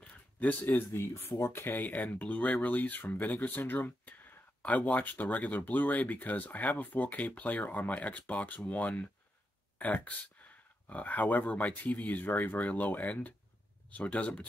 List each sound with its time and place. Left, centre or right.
0.0 s a sound: left
0.7 s speech: left
1.9 s speech: left